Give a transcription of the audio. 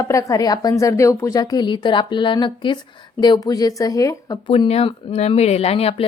प्रकारे आपण जर देवपूजा केली तर आपल्याला नक्कीच देवपूजेचं हे पुण्य मिळेल आणि आपल्याला.